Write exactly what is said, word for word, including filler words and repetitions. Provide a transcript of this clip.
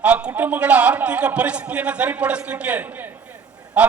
ಆ ಕುಟುಂಬಗಳ ಆರ್ಥಿಕ ಪರಿಸ್ಥಿತಿಯನ್ನು ಸರಿಪಡಿಸಲಿಕ್ಕೆ, ಆ.